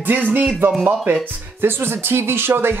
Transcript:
Disney The Muppets. This was a TV show they